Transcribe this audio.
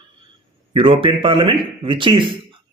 European Parliament, which is